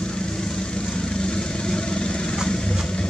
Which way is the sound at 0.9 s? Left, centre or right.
Left.